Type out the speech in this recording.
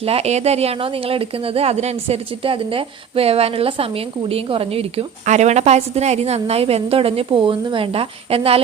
ഏതരിയാണോ നിങ്ങൾ എടുക്കുന്നത് അതിനനുസരിച്ചിട്ട് അതിന്റെ വേവാനുള്ള സമയം കൂടിയും കുറഞ്ഞും ഇരിക്കും. അരവണ പായസത്തിന് അരി നന്നായി വെന്തുടഞ്ഞ് പോകുന്നു വേണ്ട. എന്നാലും